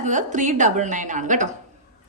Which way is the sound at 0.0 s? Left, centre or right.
Centre.